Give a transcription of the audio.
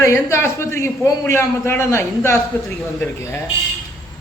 எந்த ஆஸ்பத்திரிக்கு போக முடியாமல் தானே நான் இந்த ஆஸ்பத்திரிக்கு வந்திருக்கேன்.